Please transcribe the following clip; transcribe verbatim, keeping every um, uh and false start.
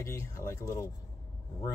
I like a little room.